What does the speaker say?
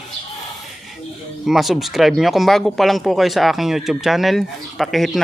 Ma-subscribe nyo. Kung bago pa lang po kayo sa aking YouTube channel, pakihit na.